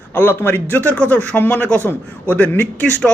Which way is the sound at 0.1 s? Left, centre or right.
Left.